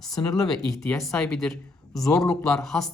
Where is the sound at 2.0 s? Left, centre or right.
Centre.